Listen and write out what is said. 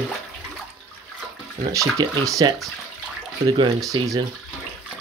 And that should get me set for the growing season.